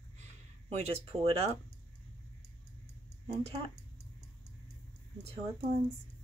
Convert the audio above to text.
We just pull it up and tap until it blends.